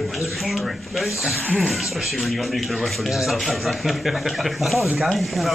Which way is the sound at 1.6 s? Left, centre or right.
Centre.